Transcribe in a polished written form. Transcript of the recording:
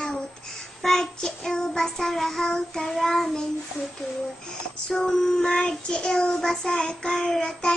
موت فارجع البصر هل ترى من فطور ثم ارجع البصر كرتين.